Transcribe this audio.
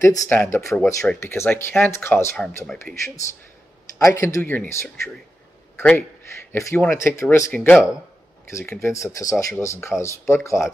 Did stand up for what's right because I can't cause harm to my patients. I can do your knee surgery. Great. If you want to take the risk and go, because you're convinced that testosterone doesn't cause blood clots,